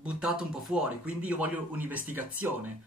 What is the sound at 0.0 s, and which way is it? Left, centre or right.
Speech, centre.